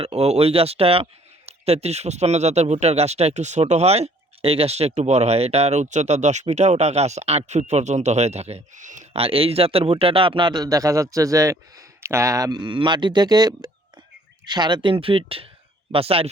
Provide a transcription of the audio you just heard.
ওই গাছটা 3355 জাতের ভুট্টার গাছটা একটু ছোট হয়, এই গাছটা একটু বড় হয়। এটার উচ্চতা 10 ফিট হয়, ওটা গাছ 8 ফিট পর্যন্ত হয়ে থাকে। আর এই জাতের ভুট্টাটা আপনার দেখা যাচ্ছে যে মাটি থেকে 3.5 ফিট বা 4।